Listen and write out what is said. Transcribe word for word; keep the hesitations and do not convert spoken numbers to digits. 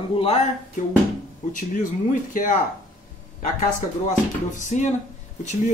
Angular, que eu utilizo muito, que é a, a casca grossa aqui da oficina. Utilizo